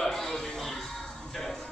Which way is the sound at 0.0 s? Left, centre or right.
Centre.